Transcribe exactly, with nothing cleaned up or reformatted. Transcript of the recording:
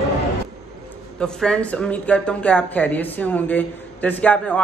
तो फ्रेंड्स, उम्मीद करता हूँ कि आप खैरियत से होंगे। जैसे कि आपने।